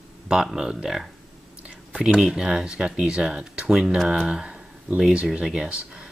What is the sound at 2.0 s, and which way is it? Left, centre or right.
Speech, centre.